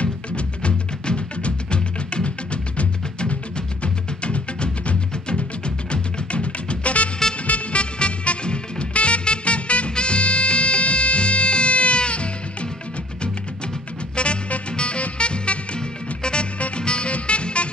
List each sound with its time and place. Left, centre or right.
0.6 s music: left
14.1 s music: left